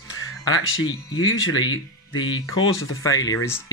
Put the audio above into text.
And actually, usually the cause of the failure is